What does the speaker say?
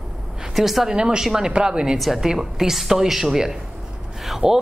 Ti u stvari ne možeš imati ni pravu inicijativu. Ti stojiš u vjeri.